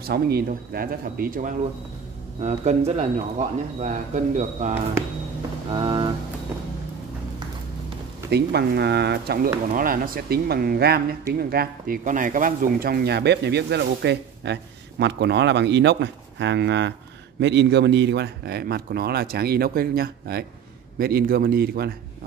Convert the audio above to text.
60.000 thôi, giá rất hợp lý cho bác luôn. Cân rất là nhỏ gọn nhé, và cân được tính bằng trọng lượng của nó là nó sẽ tính bằng gam nhé, tính bằng gam. Thì con này các bác dùng trong nhà bếp, nhà bếp rất là ok. Đây, mặt của nó là bằng inox này, hàng made in Germany thì các bác này. Đấy, mặt của nó là tráng inox hết nhá. Đấy, made in Germany thì các bác này.